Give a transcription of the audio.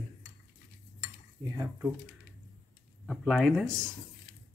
You have to apply this.